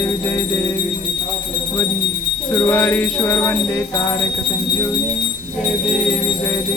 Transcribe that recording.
जय देवी वदी सुरवरीश्वर वंदे तारक संजीवनी. जय देवी जय.